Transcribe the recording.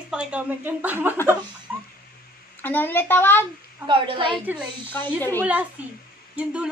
Pakicomment yung tama. Ano ulit tawag? Cartilage. Yung simula C. Yung dulo.